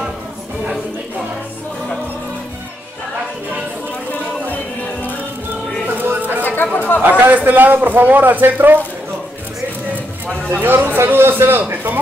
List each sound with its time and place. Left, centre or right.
5.9 s music: right
6.4 s chatter: left
7.0 s a man's voice: right
10.5 s a man's voice: right